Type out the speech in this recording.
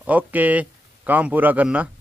Okay, काम पूरा करना।